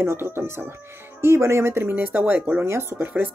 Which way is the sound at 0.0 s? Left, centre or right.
Right.